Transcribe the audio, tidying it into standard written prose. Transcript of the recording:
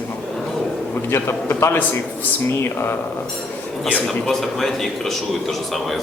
Вы где-то пытались их в СМИ осветить? Нет, там просто, понимаете, их крышует то же самое.